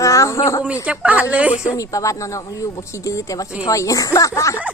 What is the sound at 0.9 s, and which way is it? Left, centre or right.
Speech, centre.